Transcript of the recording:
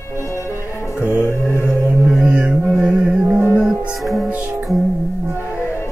帰らぬ夢の懐かしく。